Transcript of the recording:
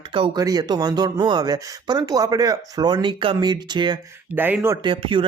છંટકાવ કરીએ તો વાંધો ન આવે. પરંતુ આપણે ફ્લોનિકામીડ છે, ડાયનોટેફ્યુરા.